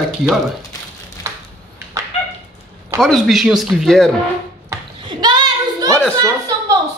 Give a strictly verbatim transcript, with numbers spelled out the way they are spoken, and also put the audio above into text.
Aqui, olha. Olha os bichinhos que vieram. Galera, os dois Olha só. São bons.